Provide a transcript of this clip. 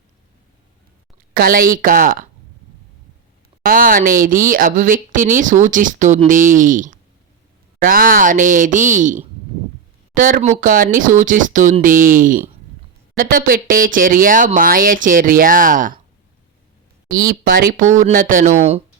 కలయిక. అనేది అభివ్యక్తిని సూచిస్తుంది. రా అనేది అంతర్ముఖాన్ని సూచిస్తుంది. మడత పెట్టే చర్య మాయ చర్య. ఈ పరిపూర్ణతను.